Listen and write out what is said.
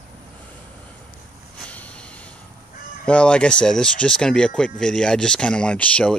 Well, like I said, this is just going to be a quick video. I just kind of wanted to show it.